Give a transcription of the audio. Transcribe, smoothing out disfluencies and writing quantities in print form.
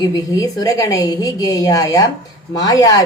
సురగణైః గేయాయ మాయా.